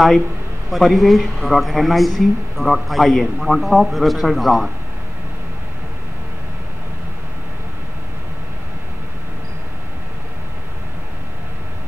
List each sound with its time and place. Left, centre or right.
0.7 s speech: centre